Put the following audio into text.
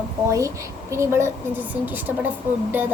പോയി. പിന്നെ ഇവള് ഞാൻ ചോദിച്ചു എനിക്ക് ഇഷ്ടപ്പെട്ട ഫുഡ്.